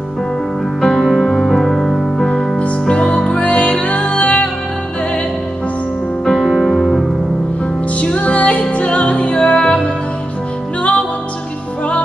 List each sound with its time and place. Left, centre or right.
0.7 s music: centre
2.2 s music: left
6.2 s music: centre
8.0 s music: left